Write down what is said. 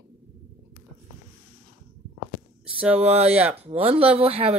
So, yeah, one level have a